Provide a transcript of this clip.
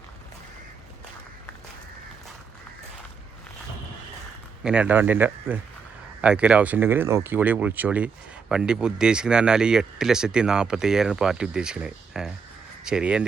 ഇങ്ങനെ വണ്ടീന്റെ ആർക്കെങ്കിലും ആവശ്യമുണ്ടെങ്കിൽ നോക്കിക്കോളി, വിളിച്ചോളി. വണ്ടി ഇപ്പോൾ ഉദ്ദേശിക്കുന്നത് പറഞ്ഞാൽ ഈ 8,45,000 പാർട്ടി ഉദ്ദേശിക്കുന്നത്. ചെറിയ.